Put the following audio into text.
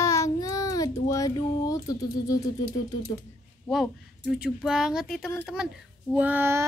Banget. Waduh, tuh tuh tuh tuh tuh tuh tuh tuh. Wow, lucu banget nih teman-teman. Wah.